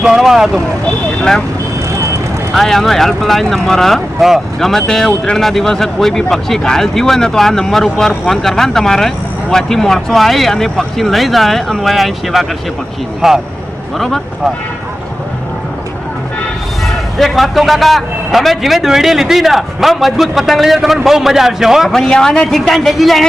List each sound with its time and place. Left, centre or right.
0.0 s speech: centre
1.2 s speech: centre
1.9 s vehicle: right
2.5 s speech: centre
16.8 s speech: centre
21.9 s speech: centre